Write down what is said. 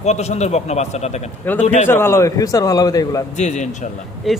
কত সুন্দর বকনা বাচ্চাটা দেখেন। এগুলো তো ফিউচার ভালো হবে, ফিউচার ভালো হবে তো এগুলা। জি জি ইনশাল্লাহ। এই।